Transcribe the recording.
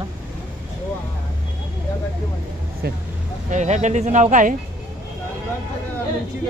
ह्या गल्लीचं नाव काय आहे? मिरची.